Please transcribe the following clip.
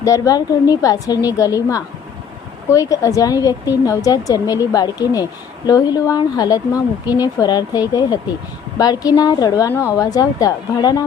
દરબારગઢની પાછળની ગલીમાં કોઈક અજાણી વ્યક્તિ નવજાત જન્મેલી બાળકીને લોહીલુહાણ હાલતમાં મૂકીને ફરાર થઈ ગઈ હતી. બાળકીના રડવાનો અવાજ આવતા ભાડાના